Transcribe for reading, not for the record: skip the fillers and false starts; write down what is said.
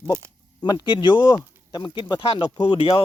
บ่ มันกินอยู่ แต่มันกินบ่ทันดอกผู้เดียว